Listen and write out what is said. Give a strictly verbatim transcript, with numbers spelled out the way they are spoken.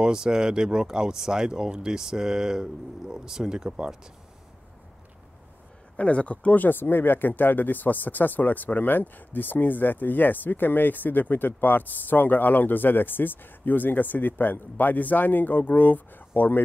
Uh, they broke outside of this uh, cylindrical part. And as a conclusion, maybe I can tell that this was a successful experiment. This means that yes, we can make three D printed parts stronger along the Z-axis using a three D pen by designing a groove or maybe